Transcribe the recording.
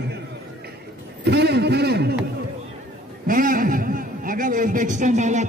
Kalon, kalon. Mana agar O'zbekiston davlati.